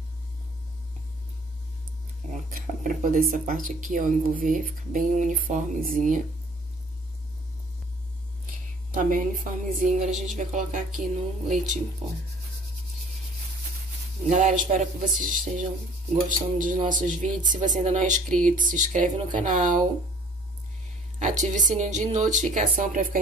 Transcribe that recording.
Colocar pra poder essa parte aqui, ó, envolver, ficar bem uniformezinha. Tá bem uniformezinho, agora a gente vai colocar aqui no leite em pó. Galera, espero que vocês estejam gostando dos nossos vídeos. Se você ainda não é inscrito, se inscreve no canal. Ative o sininho de notificação para ficar